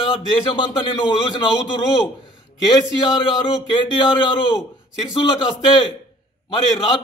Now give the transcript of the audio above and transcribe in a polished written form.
దేశమంతా నిన్ను చూసి నవ్వుతురు. కేసీఆర్ గారు, కేటీఆర్ గారు సిరిసిల్లకు వస్తే మరి.